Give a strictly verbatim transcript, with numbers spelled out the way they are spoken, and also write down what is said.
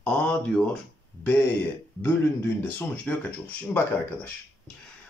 A diyor B'ye bölündüğünde sonuç diyor kaç olur? Şimdi bak arkadaş.